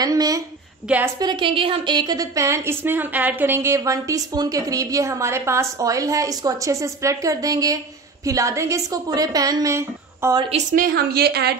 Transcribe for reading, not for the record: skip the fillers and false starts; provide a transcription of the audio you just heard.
में गैस पे रखेंगे हम एक अदद पैन, इसमें हम ऐड करेंगे 1 टीस्पून के करीब ये हमारे पास ऑयल है। इसको अच्छे से स्प्रेड कर देंगे, फैला देंगे इसको पूरे पैन में। और इसमें हम ये ऐड